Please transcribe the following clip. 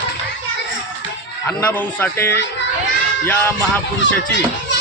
अण्णाभाऊ साठे या महापुरुषाची.